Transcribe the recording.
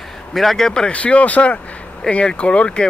Mira qué preciosa en el color que